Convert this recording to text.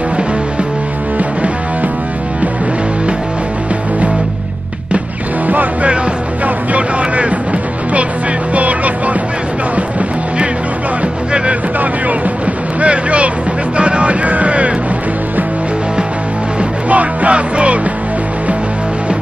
Banderas nacionales con símbolos fascistas inundan el estadio. Ellos están allí. Ultrasur.